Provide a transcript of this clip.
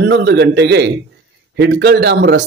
11 ಗಂಟೆಗೆ ಹಿಡ್ಕಲ್ ಡ್ಯಾಮ್ ರಸ್ತೆ.